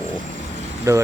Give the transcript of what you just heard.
เดิน